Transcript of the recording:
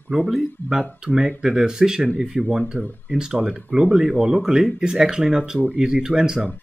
globally, but to make the decision if you want to install it globally or locally is actually not so easy to answer.